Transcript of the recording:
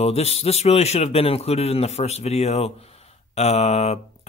So this really should have been included in the first video. I